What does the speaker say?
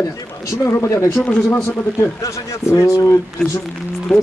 Шановні громадяни, якщо ми вже себе таке.